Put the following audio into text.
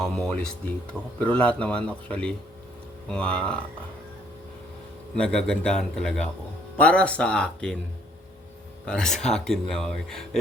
Mollies dito. Pero lahat naman actually, mga nagagandahan talaga ako. Para sa akin. Para sa akin lang.